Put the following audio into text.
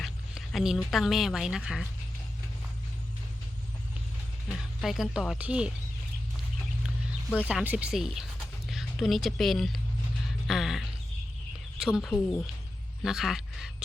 อันนี้หนูตั้งแม่ไว้นะคะ ไปกันต่อที่ เบอร์ 34 ตัวนี้จะเป็น ชมพู นะคะ